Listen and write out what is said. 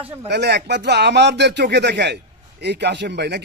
তাহলে একমাত্র আমাদের চোখে দেখায় এই কাশেম ভাই নাকি?